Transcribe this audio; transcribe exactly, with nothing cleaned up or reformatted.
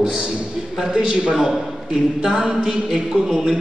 Partecipano in tanti e con un